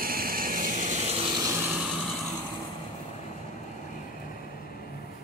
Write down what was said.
(no speech)